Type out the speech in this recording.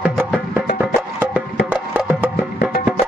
(no speech)